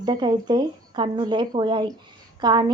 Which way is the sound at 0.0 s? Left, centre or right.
Centre.